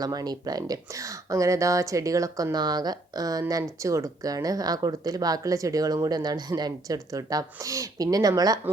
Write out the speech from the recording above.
Money plant. അങ്ങനെ ഇതാ ചെടികളൊക്കെ ഒന്നാകെ നനച്ച് കൊടുക്കുകയാണ്. ആ കൊടുത്തിൽ ബാക്കിയുള്ള ചെടികളും കൂടി ഒന്നാണ് നനച്ചെടുത്തു കേട്ടോ. പിന്നെ നമ്മളെ.